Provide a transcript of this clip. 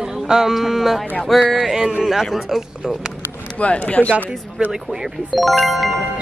We're in Athens. Oh. What? We got these really cool earpieces.